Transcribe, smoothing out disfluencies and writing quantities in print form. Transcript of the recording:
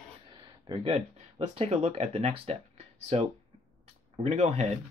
Very good. Let's take a look at the next step. So we're going to go ahead.